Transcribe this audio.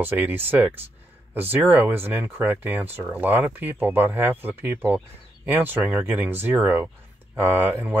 86. A 0 is an incorrect answer. A lot of people, about half of the people answering, are getting 0. And what